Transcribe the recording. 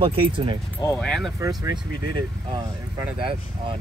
K-Tuner. Oh, and the first race we did it in front of that.